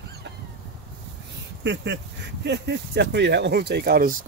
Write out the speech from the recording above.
Tell me that won't take out a